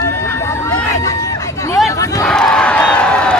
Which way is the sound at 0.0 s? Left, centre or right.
Left.